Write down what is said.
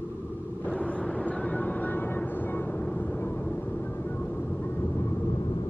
(no speech)